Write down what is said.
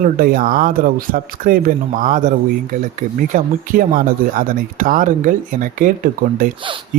உங்களுடைய ஆதரவு, சப்ஸ்கிரைப் என்னும் ஆதரவு எங்களுக்கு மிக முக்கியமானது. அதனை தாருங்கள் என கேட்டுக்கொண்டு.